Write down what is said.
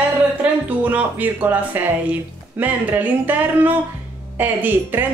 x 31,6, mentre l'interno è di